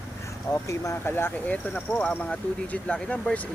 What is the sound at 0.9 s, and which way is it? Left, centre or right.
Speech, left.